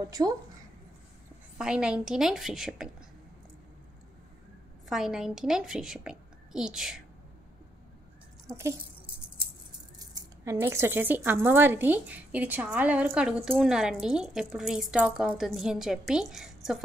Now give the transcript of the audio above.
599 free shipping, 599 free shipping each. Okay, and next వచ్చేసి అమ్మవారిది. ఇది చాలా వరకు అడుగుతూ ఉన్నారండి, ఎప్పుడు రీస్టాక్ అవుతుంది అని చెప్పి. సో.